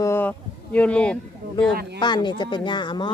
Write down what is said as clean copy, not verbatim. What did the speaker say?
อยู่รูปปั้นนี่จะเป็นย่าอม